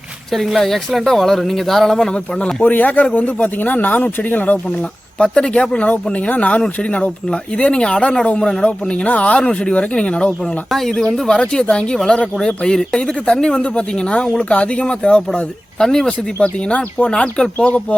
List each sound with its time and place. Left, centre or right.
0.3 s speech: centre
2.6 s speech: left
4.8 s speech: centre
8.9 s speech: left
10.7 s speech: centre
10.9 s speech: centre